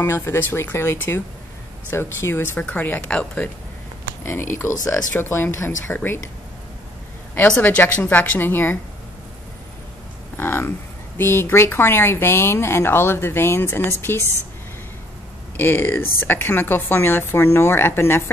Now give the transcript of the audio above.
Formula for this really clearly too. So Q is for cardiac output, and it equals stroke volume times heart rate. I also have ejection fraction in here. The great coronary vein and all of the veins in this piece is a chemical formula for norepinephrine.